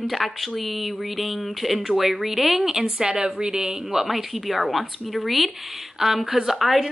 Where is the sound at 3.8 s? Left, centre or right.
Centre.